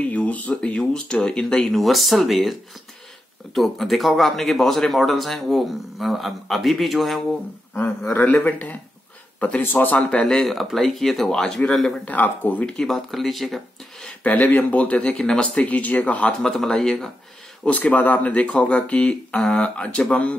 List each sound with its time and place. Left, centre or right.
0.0 s speech: centre
8.1 s speech: left; by 11.9 s centre
12.0 s speech: left
12.7 s speech: centre
14.2 s speech: centre
16.4 s speech: centre
17.6 s speech: centre